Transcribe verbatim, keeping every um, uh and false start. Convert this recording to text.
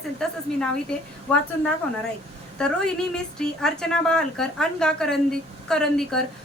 असेल तसंच मी नाव इथे वाचून दाखवणार आहे. तर रोहिणी मिस्त्री, अर्चना बहालकर, अनघा करंदी करंदीकर.